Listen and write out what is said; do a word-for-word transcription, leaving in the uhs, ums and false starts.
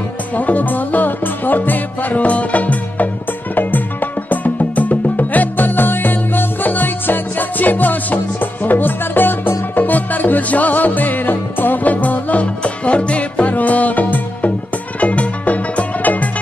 باغ و بالا کرده پروان. ای بالای کلای چنگم چی باشه، با موتر با موتر کجا می‌رم، باغ و بالا کرده پروان.